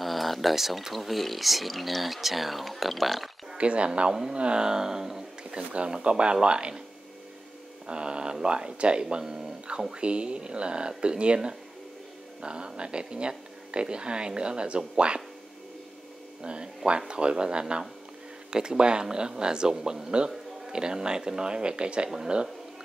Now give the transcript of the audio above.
Đời sống thú vị xin chào các bạn. Cái già nóng thì thường thường nó có ba loại này. Loại chạy bằng không khí là tự nhiên đó, đó là cái thứ nhất. Cái thứ hai nữa là dùng quạt. Đấy, quạt thổi vào già nóng. Cái thứ ba nữa là dùng bằng nước. Thì hôm nay tôi nói về cái chạy bằng nước.